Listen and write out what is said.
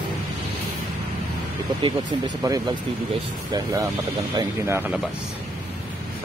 Ikot-ikot siyempre sa Pare Vlogs TV guys, dahil matagal na tayong hindi nakakalabas.